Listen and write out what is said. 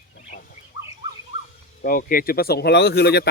นะครับ ก็โอเค จุดประสงค์ของเราก็คือเราจะ